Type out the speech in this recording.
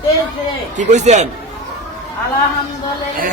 কি কইছেন? আলহামদুলিল্লাহ।